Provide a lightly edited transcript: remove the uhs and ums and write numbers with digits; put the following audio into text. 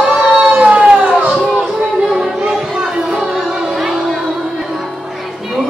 সে যেন কোথায়?